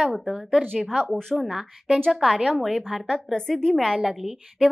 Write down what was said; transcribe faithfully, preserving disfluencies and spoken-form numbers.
होतं तर जेव्हा ओशोंना त्यांच्या कार्यामुळे भारतात प्रसिद्धी मिळायला लागली तेव्हा.